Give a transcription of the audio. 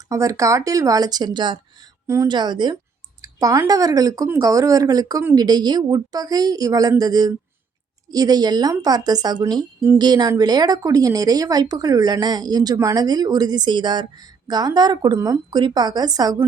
அவர் காட்டில் வாழச் சென்றார். மூன்றாவது, பாண்டவர்களுக்கும் கௌரவர்களுக்கும் இடையே உட்பகை வளர்ந்தது. இதையெல்லாம் பார்த்த சகுனி, இங்கே நான் விளையாடக்கூடிய நிறைய வாய்ப்புகள் உள்ளன என்று மனதில் உறுதி செய்தார். காந்தார குடும்பம், குறிப்பாக சகுனி.